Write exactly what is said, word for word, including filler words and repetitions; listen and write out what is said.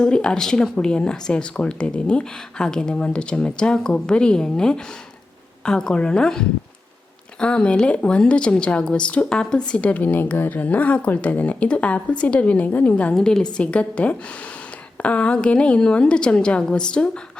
ಚೂರಿ ಅರಿಶಿನ ಪುಡಿಯನ್ನು ಸೇರಿಸ್ಕೊಳ್ತಿದ್ದೀನಿ. ಹಾಗೆಯೇ ಒಂದು ಚಮಚ ಕೊಬ್ಬರಿ ಎಣ್ಣೆ ಹಾಕೊಳ್ಳೋಣ. ಆಮೇಲೆ ಒಂದು ಚಮಚ ಆಗುವಷ್ಟು ಆ್ಯಪಲ್ ಸಿಡರ್ ವಿನೆಗರನ್ನು ಹಾಕ್ಕೊಳ್ತಾ ಇದ್ದೇನೆ. ಇದು apple cider vinegar ನಿಮಗೆ ಅಂಗಡಿಯಲ್ಲಿ ಸಿಗತ್ತೆ. ಹಾಗೆಯೇ ಇನ್ನು ಒಂದು ಚಮಚ ಆಗುವಷ್ಟು.